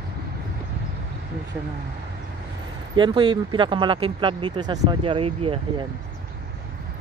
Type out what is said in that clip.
Yan po yung pinakamalaking flag dito sa Saudi Arabia. Ayan.